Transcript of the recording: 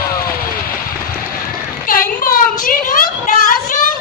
Cánh buồm tri thức đã dương.